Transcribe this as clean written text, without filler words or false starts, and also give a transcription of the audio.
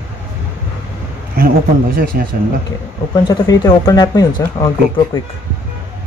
होइन, ओपन भइसकेको छ यहाँ। ओके, ओपन छ त फेरि त्यो ओपन एपमै हुन्छ। GoPro quick.